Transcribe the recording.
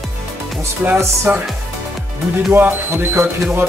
On se place, bout des doigts, on décolle pied droit,